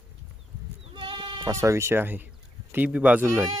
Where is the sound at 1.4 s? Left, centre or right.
Right; by 3.2 s centre.